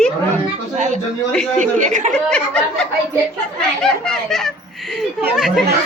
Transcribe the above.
कसं जंगलीवाले काय? काही भेटलंच नाही.